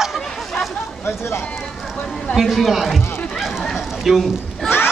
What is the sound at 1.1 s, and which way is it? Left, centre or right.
Speech, left.